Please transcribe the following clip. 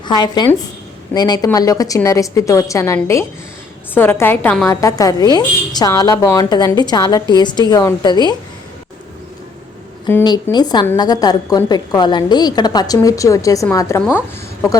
Hi friends, నేనైతే మళ్ళీ ఒక చిన్న రెసిపీతో వచ్చానండి. సొరకాయ టమాటా కర్రీ చాలా బాగుంటుందండి, చాలా టేస్టీగా ఉంటుంది. అన్నిటినీ సన్నగా తరుక్కొని పెట్టుకోవాలండి. ఇక్కడ పచ్చిమిర్చి వచ్చేసి మాత్రము ఒక